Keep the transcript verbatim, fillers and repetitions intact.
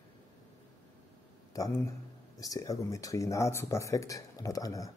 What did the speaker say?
Dann ist die Ergometrie nahezu perfekt. Man hat eine